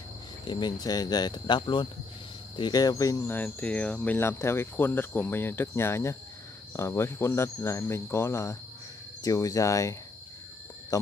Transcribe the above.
Thì mình sẽ giải đáp luôn. Thì cái Vin này thì mình làm theo cái khuôn đất của mình trước nhà nhé. Với cái khuôn đất này mình có là chiều dài.